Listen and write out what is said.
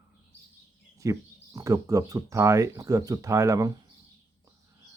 คลิปเกือบสุดท้าย เกือบสุดท้ายแล้วมั้ง